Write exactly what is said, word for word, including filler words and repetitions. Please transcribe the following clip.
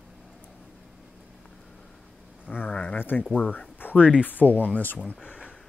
All right, I think we're pretty full on this one.